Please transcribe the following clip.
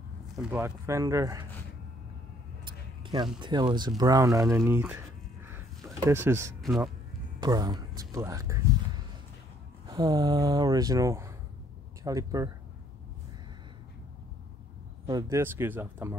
The black fender. Can't tell it's brown underneath, but this is not brown, it's black. Original caliper. The disc is aftermarket.